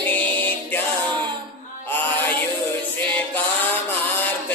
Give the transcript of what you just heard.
नित्यम् आयुष्य कामार्थ।